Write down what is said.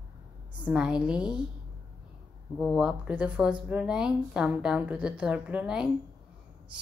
Smiley, go up to the first blue line, come down to the third blue line.